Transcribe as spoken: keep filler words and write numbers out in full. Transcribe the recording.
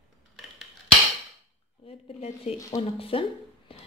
غير بلاتي ونقسم.